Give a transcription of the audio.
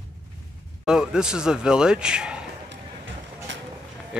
Oh, this is a village.